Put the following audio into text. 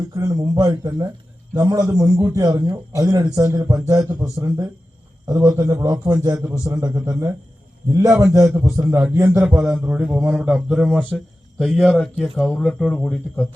ചോദിക്കുന്നതിന് മുമ്പായിട്ട് തന്നെ നമ്മളത് മുൻകൂട്ടി അറിഞ്ഞു. അതിനടിസ്ഥാനത്തിൽ പഞ്ചായത്ത് പ്രസിഡന്റ്, അതുപോലെ തന്നെ ബ്ലോക്ക് പഞ്ചായത്ത് പ്രസിഡന്റൊക്കെ തന്നെ ജില്ലാ പഞ്ചായത്ത് പ്രസിഡന്റ് അടിയന്തര പ്രാധാന്യത്തോടുകൂടി ബഹുമാനപ്പെട്ട അബ്ദുറഹ്മാൻ മാഷ് തയ്യാറാക്കിയ കവർ ലെറ്ററോട് കൂടിയിട്ട് കത്ത്.